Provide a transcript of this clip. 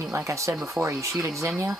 Like I said before, you shoot at Xenia.